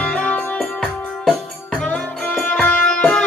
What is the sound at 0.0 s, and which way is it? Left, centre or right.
Music, left.